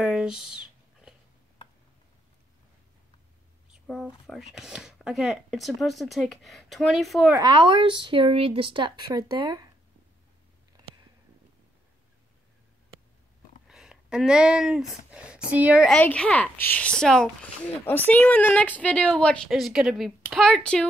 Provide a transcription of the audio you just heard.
Scroll first. Okay, it's supposed to take 24 hours. Here, read the steps right there. And then see your egg hatch. So, I'll see you in the next video, which is going to be part 2.